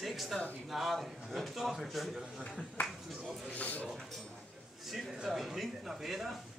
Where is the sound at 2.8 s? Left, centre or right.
Left.